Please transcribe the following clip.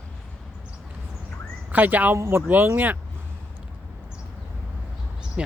ใครจะเอาหมดเวิร์กเนี่ย